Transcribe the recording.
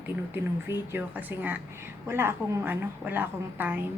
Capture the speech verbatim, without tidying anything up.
Tinutinong video kasi nga wala akong ano, wala akong time.